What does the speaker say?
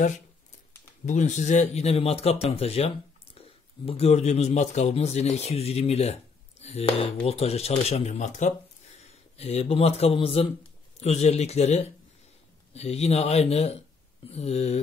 Bugün size yine bir matkap tanıtacağım. Bu gördüğümüz matkabımız yine 220 ile voltajla çalışan bir matkap. Bu matkabımızın özellikleri yine aynı.